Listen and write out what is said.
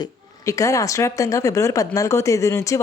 ఇక రాష్ట్ర వ్యాప్తంగా ఫిబ్రవరి 14వ తేదీ నుంచి.